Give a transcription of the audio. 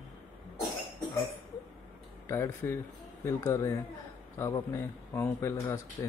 आप tired feel कर रहे हैं तो आप अपने पाँव पे लगा सकते हैं।